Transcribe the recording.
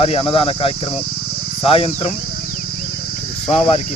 భారీ అన్నదాన కార్యక్రమం, సాయంత్రం స్వామివారికి.